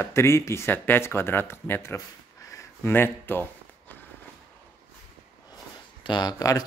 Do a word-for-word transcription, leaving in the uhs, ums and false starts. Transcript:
три пятьдесят пять квадратных метров нетто. Так,